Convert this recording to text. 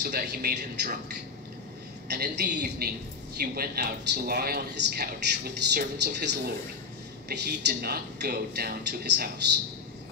So that he made him drunk. And in the evening he went out to lie on his couch with the servants of his lord, but he did not go down to his house.